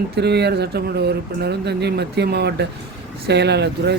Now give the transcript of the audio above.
திருவையாறு சட்டமன்ற உறுப்பினரும் தஞ்சை மத்திய மாவட்ட செயலாளர் துரை.